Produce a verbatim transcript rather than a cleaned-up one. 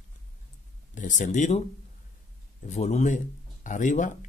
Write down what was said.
De encendido, volumen arriba.